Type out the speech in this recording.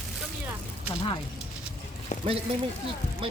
ก็มีล่ะ 1,500 ไม่ไม่ไม่พี่ไม่